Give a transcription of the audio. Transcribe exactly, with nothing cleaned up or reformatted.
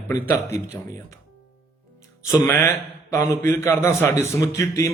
اپنی دھرتی بچاؤنی آ تاں۔ سو میں تہانوں اپیل کردا، ساڈی سموچی ٹیم۔